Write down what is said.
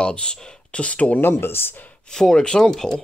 To store numbers. For example,